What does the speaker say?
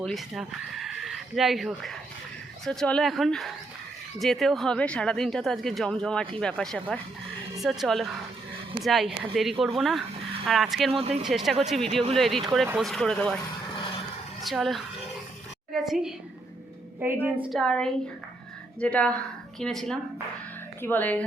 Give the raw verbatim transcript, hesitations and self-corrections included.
বলিস না। যাই হোক, সো চলো, এখন যেতেও হবে। সারাদিনটা তো আজকে জমজমাটি ব্যাপার স্যাপার। সো চলো যাই, দেরি করব না। আর আজকের মধ্যেই চেষ্টা করছি ভিডিওগুলো এডিট করে পোস্ট করে দেওয়ার। চলো, গেছি। এই জিন্সটা আর এই যেটা কিনেছিলাম, কি বলে।